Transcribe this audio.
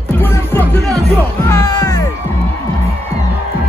Put them fucking hands up.